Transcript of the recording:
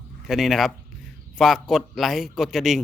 แค่นี้นะครับ ฝากกดไลค์กดกระดิ่ง